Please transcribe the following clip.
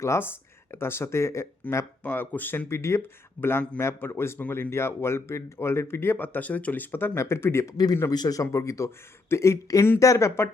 Class, তার সাথে map question PDF, blank map West Bengal, India, ওয়ার্ল্ডের পিডিএফ, আর তার সাথে 40 পাতার ম্যাপের পিডিএফ বিভিন্ন বিষয় সম্পর্কিত। তো এই এন্টায়ার ব্যাপারটা।